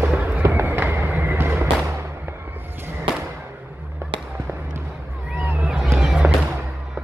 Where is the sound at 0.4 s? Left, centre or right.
Right.